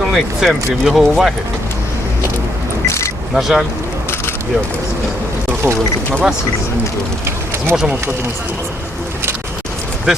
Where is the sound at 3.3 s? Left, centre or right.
Centre.